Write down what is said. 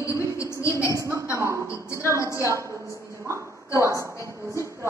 Limit fix नहीं है maximum amount की, जितना मर्जी आप लोग इसमें जमा करवा सकते हैं, डिपॉजिट करवा।